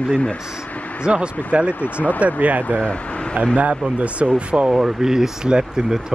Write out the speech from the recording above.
It's not hospitality. It's not that we had a nap on the sofa or we slept in the